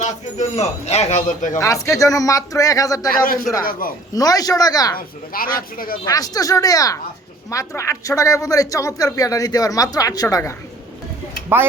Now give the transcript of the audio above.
আজকের জন্য 1000 টাকা। আজকের জন্য মাত্র 1000 টাকা বন্ধুরা। আরো 100 টাকা কম। 900 টাকা। 900 টাকা, আরো 100 টাকা কম। 800 টাকা, মাত্র 800 টাকায় বন্ধুরা এই চমৎকার পেয়ারটা নিতে পার, মাত্র 800 টাকা। ভাই।